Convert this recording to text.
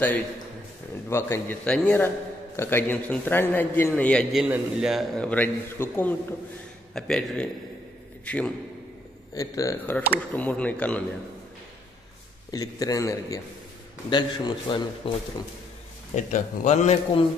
Ставить два кондиционера, как один центральный отдельно и отдельно для в родительскую комнату. Опять же, чем это хорошо, что можно экономия электроэнергии. Дальше мы с вами смотрим. Это ванная комната.